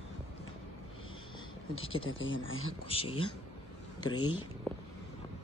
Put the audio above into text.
ودي كده جاية معاها كوشية gray.